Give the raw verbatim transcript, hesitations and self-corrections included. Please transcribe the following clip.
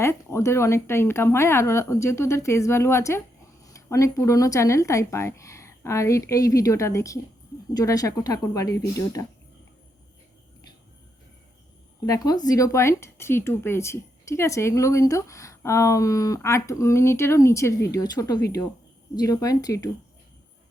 ওদের অনেকটা ইনকাম হয়। আর ওরা যেহেতু ওদের ফেস ভ্যালু আছে, অনেক পুরনো চ্যানেল, তাই পায়। আর এই এই ভিডিওটা দেখি, জোড়াসাঁকো ঠাকুর বাড়ির ভিডিওটা দেখো, zero point three two পেয়েছি, ঠিক আছে। এগুলো কিন্তু আট মিনিটেরও নিচের ভিডিও, ছোট video, zero point three two.